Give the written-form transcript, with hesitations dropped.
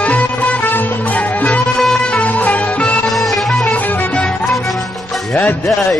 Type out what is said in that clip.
يا.